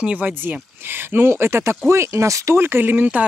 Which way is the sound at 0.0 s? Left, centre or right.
Right.